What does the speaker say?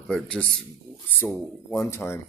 But just so one time.